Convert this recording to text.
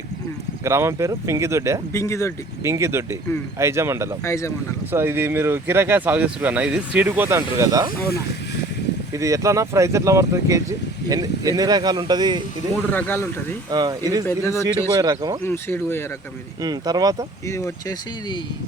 గ్రామం పేరు పింగిదొడ్డి. బింగిదొడ్డి. బింగిదొడ్డి, ఐజా మండలం. ఐజా మండలం. సో ఇది మీరు కీరకాయ సాగు చేస్తారు కదా, ఇది సీడు కోత అంటారు కదా? అవునా. ఇది ఎట్లా ప్రైస్ ఎట్లా పడుతుంది కేజీ? ఎన్ని రకాలు ఉంటుంది ఇది? మూడు రకాలు ఉంటుంది. ఇది సీడు కోయ రకమా? సీడ్ పోయే రకం ఇది. తర్వాత? ఇది వచ్చేసి ఇది.